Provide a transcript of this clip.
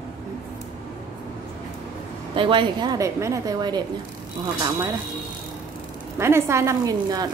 Tay quay thì khá là đẹp, máy này tay quay đẹp nha. Còn hoạt động máy đây. Máy này size 5.000.